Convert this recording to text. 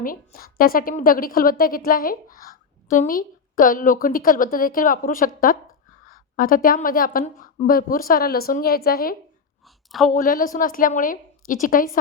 त्यासाठी मी दगडी खलबत्ता घेतला आहे. तुम्ही लोखंडी खलबत्ता देखील वापरू शकतात. आता त्यामध्ये आपण भरपूर सारा लसूण घ्यायचा आहे. हा ओला लसूण असल्यामुळे याची काही